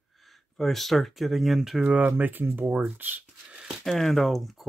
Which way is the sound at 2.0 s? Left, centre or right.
Right.